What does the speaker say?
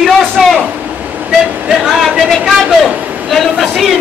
Seryoso, dedikado, na lutasin.